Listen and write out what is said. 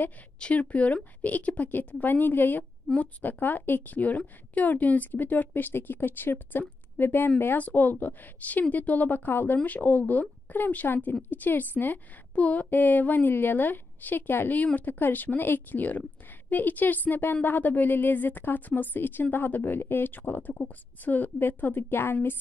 Çırpıyorum ve 2 paket vanilyayı mutlaka ekliyorum. Gördüğünüz gibi 4-5 dakika çırptım ve bembeyaz oldu. Şimdi dolaba kaldırmış olduğum krem şantinin içerisine bu vanilyalı şekerli yumurta karışımını ekliyorum. Ve içerisine ben daha da böyle lezzet katması için, daha da böyle çikolata kokusu ve tadı gelmesi